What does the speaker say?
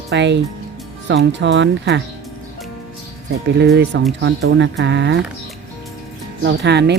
ไป2ช้อนค่ะ ใส่ไปเลย2ช้อนโต๊ะนะคะ เราทานไม่